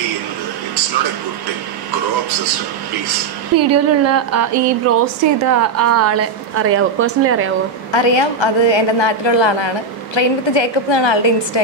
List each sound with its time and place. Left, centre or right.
3.5 s speech: right
7.9 s a woman's voice: left